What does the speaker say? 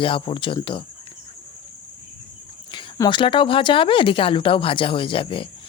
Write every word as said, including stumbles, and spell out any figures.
যাওয়া পর্যন্ত। মশলাটাও ভাজা হবে, এদিকে আলুটাও ভাজা হয়ে যাবে।